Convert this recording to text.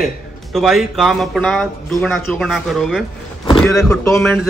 तो भाई काम अपना दुगना चौगना करोगे। ये देखो टॉम एंड।